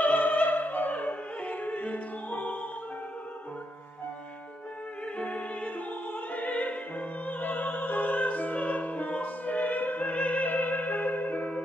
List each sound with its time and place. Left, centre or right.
0.0 s opera: left
5.2 s music: centre